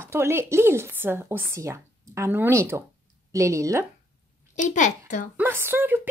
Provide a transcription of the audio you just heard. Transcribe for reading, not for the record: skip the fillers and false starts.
Le Lils, ossia hanno unito le Lil e i pet. Ma sono più